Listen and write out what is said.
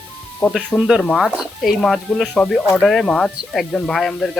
কত সুন্দর মাছ। এই মাছগুলো সবই অর্ডারের মাছ। একজন ভাই আমাদের।